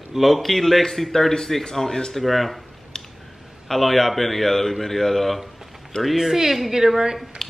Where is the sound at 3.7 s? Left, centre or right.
Centre.